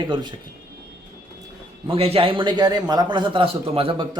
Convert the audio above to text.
करू शकेल. मग याची आई म्हणे की अरे, मला पण असा त्रास होतो, माझा बघता.